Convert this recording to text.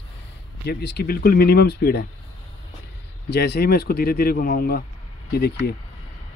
ये इसकी बिल्कुल मिनिमम स्पीड है। जैसे ही मैं इसको धीरे धीरे घुमाऊँगा, ये देखिए।